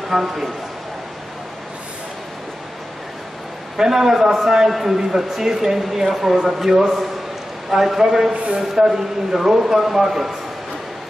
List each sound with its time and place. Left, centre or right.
0.1 s speech: centre
3.7 s speech: centre